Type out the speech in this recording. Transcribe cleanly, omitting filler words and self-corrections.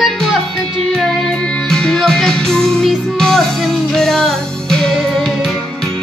Cosechar lo que tú mismo sembraste.